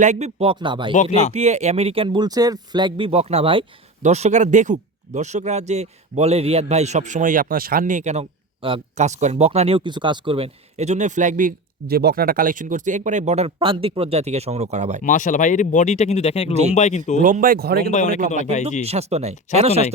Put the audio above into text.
ফ্লেকভি বকনা ভাই, বকনা। এটা একটি আমেরিকান বুলসের ফ্লেকভি বকনা ভাই। দর্শকরা দেখুক, দর্শকরা যে বলে রিয়াদ ভাই সবসময় আপনার সার নিয়ে কেন কাজ করেন, বকনা নিয়েও কিছু কাজ করবেন, এজন্য ফ্লেকভি যে বকনাটা কালেকশন করছি একবারে বর্ডার প্রান্তিক পর্যায় থেকে সংগ্রহ করা ভাই। মাশাআল্লাহ ভাই, এর বডিটা কিন্তু দেখেন একটু লম্বায় কিন্তু, লম্বায় ঘরে কিন্তু অনেক লম্বা, লম্বায় অনেক ভাই, জি। কিন্তু স্বাস্থ্য নাই। স্বাস্থ্য নাই।